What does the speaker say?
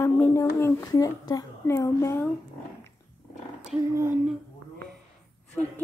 Let me know and click the little bell. Turn on.